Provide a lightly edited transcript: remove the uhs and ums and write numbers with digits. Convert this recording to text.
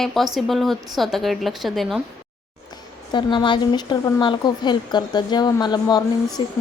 Possible होत स्वतःकडे लक्ष देणं. तर ना माझे मिस्टर पण मला खूप हेल्प करतात. जेव्हा मला मॉर्निंग.